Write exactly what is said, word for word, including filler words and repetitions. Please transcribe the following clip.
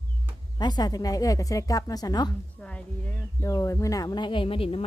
ไปซะจังใดเอื้อยก็สิได้กลับเนาะซะเนาะ สบายดีเด้อ โดยมื้อหน้ามื้อหน้าเอื้อยมาดินน้ำ